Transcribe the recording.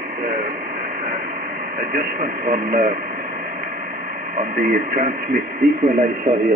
Adjustment on the transmit equalizer here.